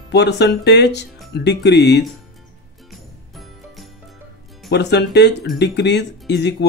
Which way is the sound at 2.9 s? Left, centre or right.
Centre.